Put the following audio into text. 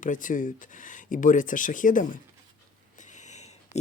Працюють і борються з шахедами.